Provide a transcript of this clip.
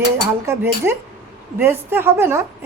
হালকা ভেজতে হবে না।